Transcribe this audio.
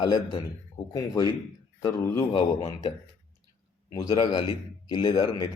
आल्यात धनी. हुकूम व्हईल तर रुजू व्हावं म्हणत्यात. मुजरा घालीत किल्लेदार.